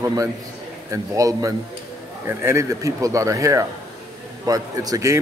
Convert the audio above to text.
Government involvement in any of the people that are here. But it's a game.